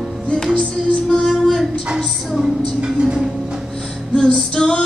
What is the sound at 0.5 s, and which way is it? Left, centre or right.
Music, left.